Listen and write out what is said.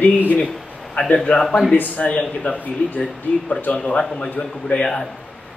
Jadi gini, ada 8 desa yang kita pilih jadi percontohan pemajuan kebudayaan.